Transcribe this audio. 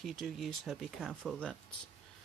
You do use her, be careful that